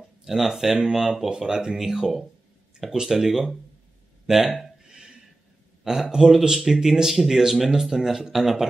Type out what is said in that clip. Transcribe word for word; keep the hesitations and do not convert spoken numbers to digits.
Ένα θέμα που αφορά την ηχό. Ακούστε λίγο. Ναι. Α, όλο το σπίτι είναι σχεδιασμένο στον αναπαραγωγή.